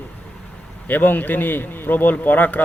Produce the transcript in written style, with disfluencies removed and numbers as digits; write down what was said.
এবং তিনি প্রবল পরাক্রম।